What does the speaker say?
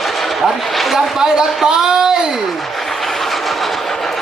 ดันดันไปดันไป